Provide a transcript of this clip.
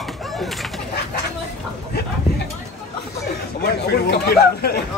I wouldn't come up.